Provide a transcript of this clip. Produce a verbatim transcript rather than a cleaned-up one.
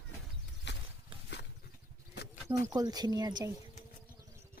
এখন কলসি নিয়ে যাই।